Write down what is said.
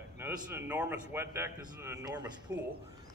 Now this is an enormous wet deck. This is an enormous pool.